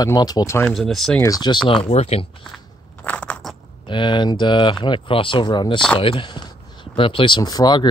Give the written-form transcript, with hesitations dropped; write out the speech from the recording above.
Multiple times, and this thing is just not working. And I'm gonna cross over on this side. We're gonna play some Frogger.